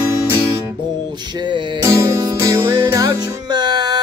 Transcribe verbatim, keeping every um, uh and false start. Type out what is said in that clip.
Bullshit spewing out your mouth.